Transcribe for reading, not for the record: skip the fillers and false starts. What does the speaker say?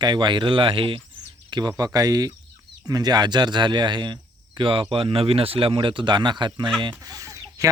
काही व्हायरल आहे की बापा काही म्हणजे आजार झाले आहे किंवा बापा नवीन असल्यामुळे तो दाना खात नाही आहे. हे.